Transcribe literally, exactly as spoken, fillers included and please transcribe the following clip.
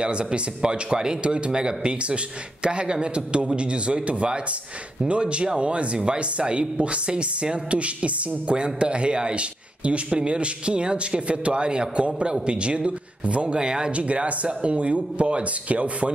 Delas, a principal de quarenta e oito megapixels, carregamento turbo de dezoito watts. No dia onze vai sair por seiscentos e cinquenta reais. E os primeiros quinhentos que efetuarem a compra, o pedido, vão ganhar de graça um UPods, que é o fone